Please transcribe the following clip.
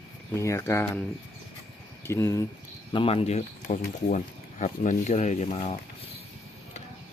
มีอาการ กิน น้ำมันเยอะพอสมควรครับวันนี้ก็เลยจะมา